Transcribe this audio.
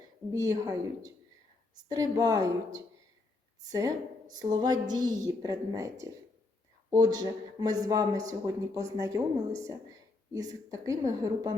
Бігають, стрибають. Це слова дії предметів. Отже, ми з вами сьогодні познайомилися із такими групами.